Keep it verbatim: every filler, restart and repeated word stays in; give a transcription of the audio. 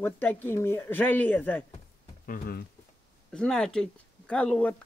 Вот такими железо. Угу. Значит, колод,